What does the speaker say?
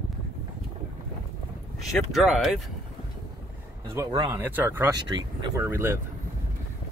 Ship Drive is what we're on. It's our cross street of where we live.